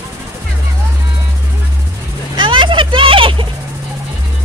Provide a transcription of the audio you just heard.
Awas, Adek.